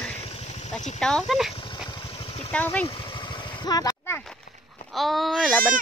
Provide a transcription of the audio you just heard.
តជីតូណាជីតូវិញហត់អត់ណាអូយឡើយ។